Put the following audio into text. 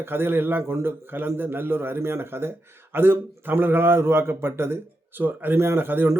கதைகளை எல்லாம் கொண்டு கலந்த நல்ல ஒரு அருமையான கதை. அதுவும் தமிழர்களால் உருவாக்கப்பட்டது. ஸோ அருமையான கதை ஒன்று.